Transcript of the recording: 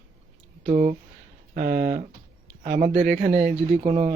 তো আমাদের এখানে যদি কোনো